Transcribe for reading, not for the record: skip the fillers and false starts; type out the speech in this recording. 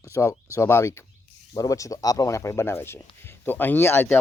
સ્વાભાવિક, બરોબર છે? તો આ પ્રમાણે આપણે બનાવે છે. તો અહીં આ રીતે.